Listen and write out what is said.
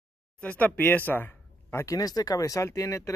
Esta pieza, aquí en este cabezal tiene